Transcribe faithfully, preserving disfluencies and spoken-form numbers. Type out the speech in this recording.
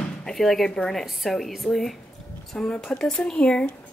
I feel like I burn it so easily. So I'm gonna put this in here.